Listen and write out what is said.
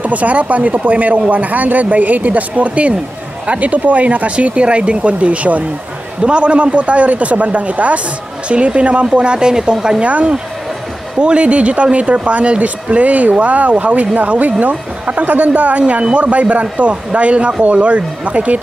Ito po sa harapan, ito po ay merong 100 by 80-14. At ito po ay naka-city riding condition. Dumako naman po tayo rito sa bandang itaas. Silipin naman po natin itong kanyang fully digital meter panel display. Wow, hawig na hawig, no? At ang kagandahan niyan, more vibrant to dahil nga colored. Makikita